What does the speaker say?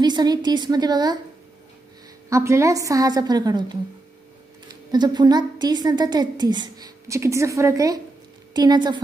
20 आणि 30मध्ये बघा आपल्याला 6चा फरक आढळतो. नंतर पुन्हा 30 नंतर 33, म्हणजे कितीचा फरक आहे? 3चा.